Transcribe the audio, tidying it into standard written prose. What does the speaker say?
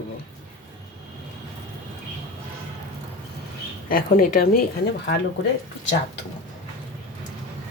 এখন এটা আমি এখানে ভালো করে একটু চাপ দেবো।